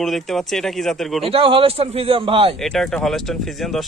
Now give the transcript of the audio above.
গরু দেখতে পাচ্ছি, এটা কি জাতের গরু? এটাও হলস্টাইন ফ্রিজিয়ান ভাই। এটা একটা হলস্টাইন ফ্রিজিয়ান।